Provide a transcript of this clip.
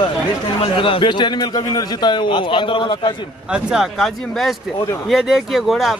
Best animal का winner जीता है वो अंदर वाला काजिम। अच्छा, काजिम बेस्ट। ये देखिए घोड़ा।